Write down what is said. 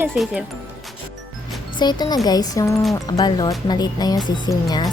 Sisiw. So ito na guys, yung balot, maliit na yung sisiw niya.